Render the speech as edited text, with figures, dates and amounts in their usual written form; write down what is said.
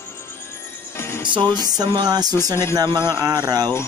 So sa mga susunod na mga araw,